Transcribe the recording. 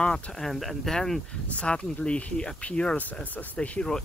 And then suddenly he appears as the hero.